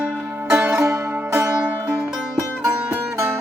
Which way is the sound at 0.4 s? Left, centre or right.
Right.